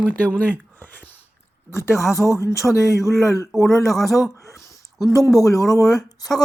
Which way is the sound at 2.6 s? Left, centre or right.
Centre.